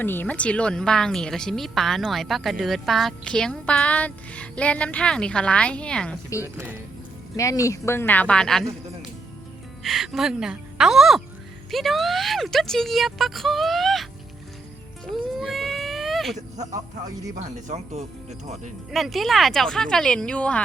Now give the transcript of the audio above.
นี่มันสิหล่นวางนี่ก็สิมีปลาหน่อยปลากระเดิดปลาเข็งปลาแล่นน้ำทางนี่ค่ะหลายแห้งปี แม่นี่เบิ่งหน้าบ้านอัน เบิ่งนะเอ้าพี่น้องจุดสิเหยียบปลาคอ อุ้ย ถ้าเอาอีดีบ้านได้สองตัวได้ทอดได้นี่ นั่นที่ล่ะเจ้าข้ากะเล่นอยู่ค่ะ